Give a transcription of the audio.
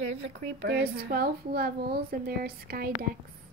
There's a creeper. There's 12 levels and there are sky decks.